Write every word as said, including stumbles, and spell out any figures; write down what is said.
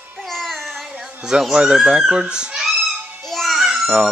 Is that why they're backwards? Yeah. Oh.